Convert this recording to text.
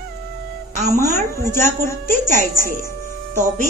আমার পূজা করতে চাইছে, তবে।